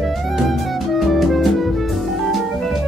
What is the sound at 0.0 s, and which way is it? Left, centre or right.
Music, centre.